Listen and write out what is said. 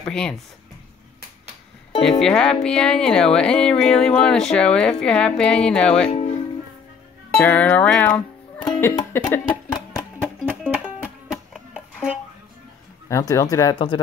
Your hands. If you're happy and you know it, and you really want to show it, if you're happy and you know it, turn around. Don't do that, don't do that.